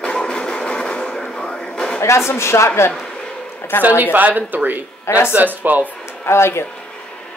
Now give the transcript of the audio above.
I got some shotgun. I kind of like it. 75 and 3. That's S12. I like it.